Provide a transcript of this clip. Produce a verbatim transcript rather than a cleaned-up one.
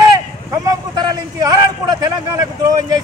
ఖమ్మంకు తరలించి ఆనాడు కూడా తెలంగాణకు ద్రోహం చేసి.